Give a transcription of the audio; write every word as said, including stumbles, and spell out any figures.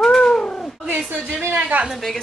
Okay, so Jimmy and I got in the biggest